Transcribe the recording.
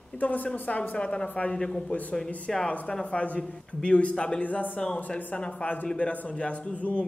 Então você não sabe se ela está na fase de decomposição inicial, se está na fase de bioestabilização, se ela está na fase de liberação de ácidos